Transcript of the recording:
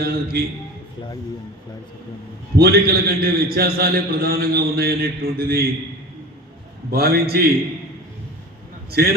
పోలికల కంటే వ్యత్యాసాలే ప్రధానంగా ఉన్నాయనేటువంటిది భావించి.